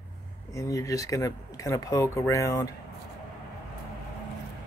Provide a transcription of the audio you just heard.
And you're just going to kind of poke around.